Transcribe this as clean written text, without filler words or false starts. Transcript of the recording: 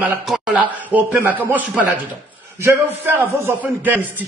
à la con là, au PMK. Moi, je suis pas là-dedans. Je vais vous faire à vos enfants une guerre mystique.